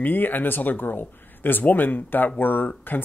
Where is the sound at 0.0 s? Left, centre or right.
Left.